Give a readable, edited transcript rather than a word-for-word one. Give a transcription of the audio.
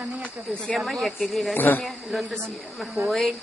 Se llama Jacqueline la niña, el otro se llama Joel.